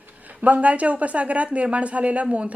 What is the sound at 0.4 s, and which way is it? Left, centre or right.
A woman's voice, right.